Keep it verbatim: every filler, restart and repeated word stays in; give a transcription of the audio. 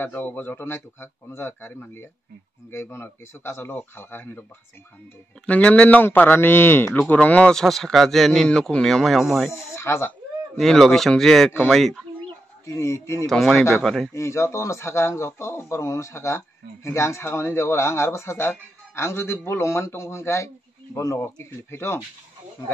Bo joto naitukha kono jaga kari manliya hingkai bono kisu kachalo khalka hinui rok bakha chongkha. Nang emne nong parani lukurongo sa saka je ni nukung ni omai omai sajak ni logi song je kamai tini tini tongmani bepare. Joto no saka ang joto borok no saka hingke ang saka mani de ang arbo sajak ang jodi bul ongmani tongo hingkai bo nogo kiphilwi phaitong.